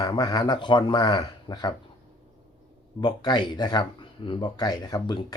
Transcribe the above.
มหานครมานะครับ บอกไก่นะครับบอกไก่นะครับบึง